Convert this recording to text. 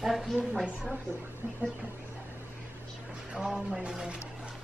I have to move my stuff. Oh my goodness.